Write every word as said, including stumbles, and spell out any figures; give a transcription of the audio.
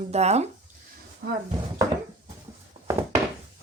Да. Гарненькі.